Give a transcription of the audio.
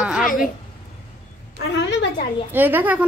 और हमने बचा लिया। এই দেখো এখন।